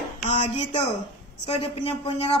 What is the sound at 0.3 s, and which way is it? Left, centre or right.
Speech, left.